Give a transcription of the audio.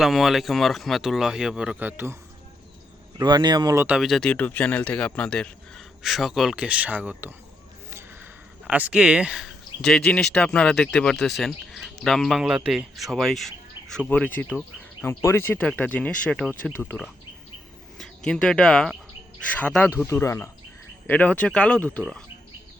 আসসালামু আলাইকুম রহমতুল্লাহি বরকাতু। রুহানি আমল ও তাবিজাত ইউটিউব চ্যানেল থেকে আপনাদের সকলকে স্বাগত। আজকে যে জিনিসটা আপনারা দেখতে পারতেছেন, গ্রাম বাংলাতে সবাই সুপরিচিত এবং পরিচিত একটা জিনিস, সেটা হচ্ছে ধুতুরা। কিন্তু এটা সাদা ধুতুরা না, এটা হচ্ছে কালো ধুতুরা।